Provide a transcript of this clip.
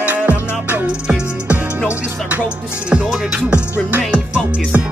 I'm not broken. Notice I wrote this in order to remain focused.